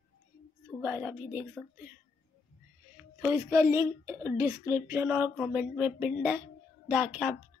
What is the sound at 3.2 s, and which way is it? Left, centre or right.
A woman's voice, centre.